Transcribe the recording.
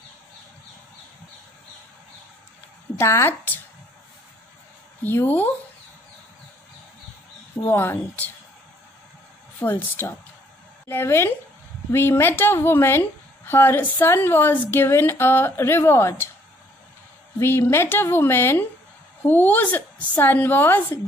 That you want. Full stop. 11. We met a woman, her son was given a reward. We met a woman whose son was